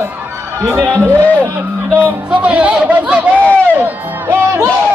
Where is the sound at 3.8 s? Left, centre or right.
Right.